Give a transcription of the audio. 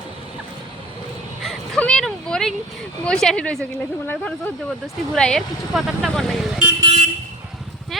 তুমি এরকম বোরিং বসে রয়েছো কিনা? তোমার লাগে জোর জবরদস্তি ঘুরাই এর কিছু কথা টথা বল না গেলে। হ্যাঁ।